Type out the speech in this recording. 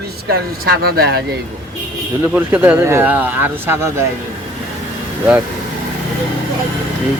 পরিষ্কার সাদা দেখা যাইব। ঝুলে পরিষ্কার দেখা যাবে। হ্যাঁ, আরো সাদা দেখা যাইব। রাখ। ঠিক।